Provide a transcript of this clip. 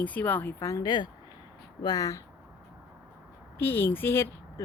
สิเว้าให้ฟังเด้อ ว่า พี่อิงสิเฮ็ด